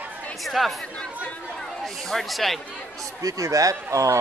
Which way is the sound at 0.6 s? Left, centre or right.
Centre.